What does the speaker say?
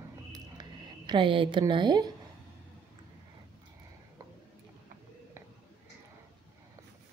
Fry అవుతున్నాయి.